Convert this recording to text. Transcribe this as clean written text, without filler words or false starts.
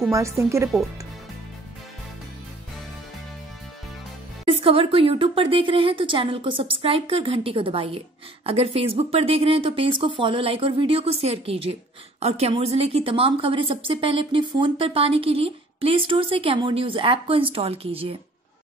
कुमार सिंह की रिपोर्ट। इस खबर को YouTube पर देख रहे हैं तो चैनल को सब्सक्राइब कर घंटी को दबाइए। अगर Facebook पर देख रहे हैं तो पेज को फॉलो, लाइक और वीडियो को शेयर कीजिए। और कैमूर जिले की तमाम खबरें सबसे पहले अपने फोन पर पाने के लिए प्ले स्टोर से कैमूर न्यूज ऐप को इंस्टॉल कीजिए।